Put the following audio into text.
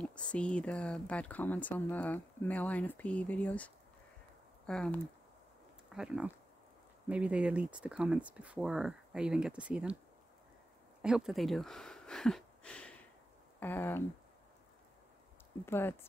See the bad comments on the male INFP videos. I don't know. Maybe they delete the comments before I even get to see them. I hope that they do. But